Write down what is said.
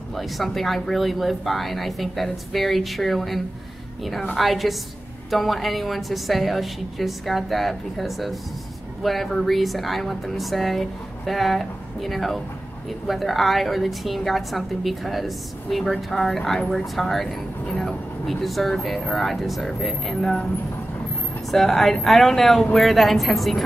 Like something I really live by, and I think that it's very true. And I just don't want anyone to say, oh, she just got that because of whatever reason. I want them to say that, whether I or the team got something because we worked hard, I worked hard, and we deserve it, or I deserve it. And so I don't know where that intensity comes.